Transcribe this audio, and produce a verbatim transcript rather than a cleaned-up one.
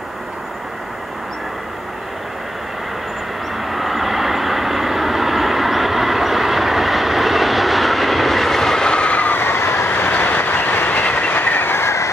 (no speech)